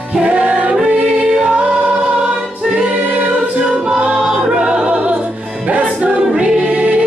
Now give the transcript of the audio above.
Carry on till tomorrow. There's no reason.